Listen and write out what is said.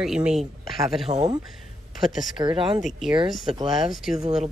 You may have at home. Put the skirt on, the ears, the gloves, do the little